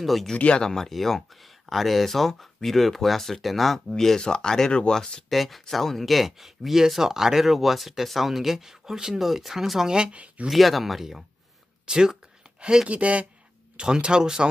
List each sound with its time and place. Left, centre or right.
0.0 s speech: centre
5.3 s speech: centre; by 10.5 s right
10.5 s speech: centre
11.9 s a sound: centre
12.5 s speech: right